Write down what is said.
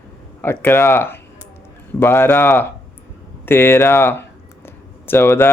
11, 12, 13, 14.